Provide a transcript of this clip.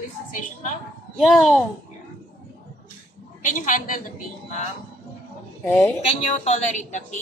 Sensation, ma'am? Yeah. Can you handle the pain, ma'am? Okay. Can you tolerate the pain?